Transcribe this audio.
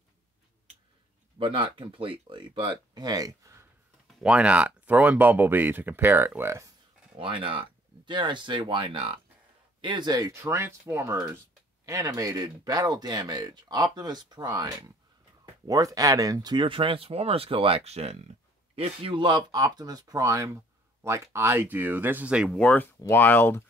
But not completely. But hey, why not? Throw in Bumblebee to compare it with. Why not? Dare I say, why not? Is a Transformers animated battle damage Optimus Prime worth adding to your Transformers collection? If you love Optimus Prime like I do, this is a worthwhile